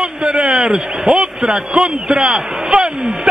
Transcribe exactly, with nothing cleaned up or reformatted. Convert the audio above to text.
Wanderers, otra contra fantástica.